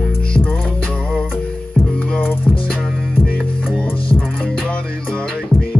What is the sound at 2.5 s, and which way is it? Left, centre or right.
Music, centre.